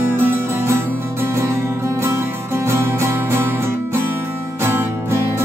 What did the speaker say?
(no speech)